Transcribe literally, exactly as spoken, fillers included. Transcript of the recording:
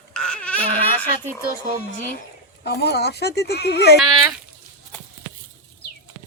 তোমার আশাতীত সবজি। আমার আশাতে তো তুমি।